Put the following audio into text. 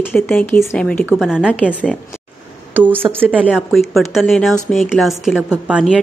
देख लेते हैं कि इस रेमेडी को बनाना कैसे है। तो सबसे पहले आपको एक बर्तन लेना है, उसमें एक गिलास के लगभग पानी ऐड।